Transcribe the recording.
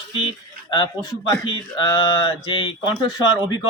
পশু পাখির যে কণ্ঠস্বর অবিকল।